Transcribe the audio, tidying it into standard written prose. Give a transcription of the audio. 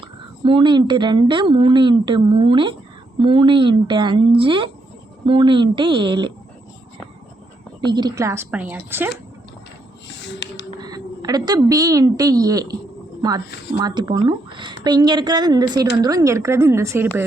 3 into 2, 3 into 3, 3 into 5, 3 into 7. Degree close பண்ணியாச்சு. அடுத்து B into ஏ மாற்றி போடணும். இப்போ இங்கே இருக்கிறது இந்த சைடு வந்துடும், இங்கே இருக்கிறது இந்த சைடு போயிடும்.